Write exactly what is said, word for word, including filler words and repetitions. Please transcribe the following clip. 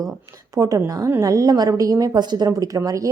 போட்டோம்னா நல்லா மறுபடியுமே ஃபஸ்ட்டு தரம் பிடிக்கிற மாதிரியே.